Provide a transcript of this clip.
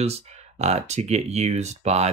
To get used by